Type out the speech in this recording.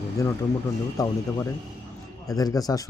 Generator motor নেব, তাও নিতে পারেন। এদের কাছে আসুন।